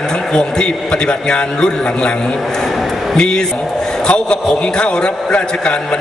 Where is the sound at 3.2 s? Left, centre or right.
Centre.